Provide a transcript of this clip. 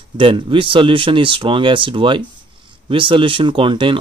Then which solution is strong acid? Why? Which solution contain